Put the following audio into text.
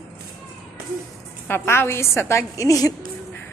Papawis sa tag-init.